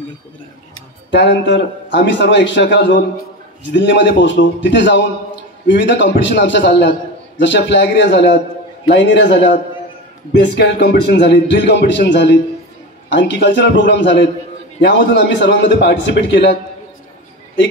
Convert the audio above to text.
त्यानंतर आम्ही सर्व 111 झोन दिल्लीमध्ये पोहोचलो. तिथे जाऊन विविध कॉम्पिटिशन आमच्या चालल्यात, जशा फ्लॅग एरिया झाल्यात, लाईन एरिया झाल्यात, base cadet competition झाली, ड्रिल कॉम्पिटिशन झाली, आणखी कल्चरल प्रोग्राम झालेत. यामधून आम्ही सर्वांमध्ये पार्टिसिपेट केल्यात. एक.